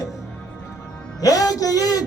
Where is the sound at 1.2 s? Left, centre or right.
Left.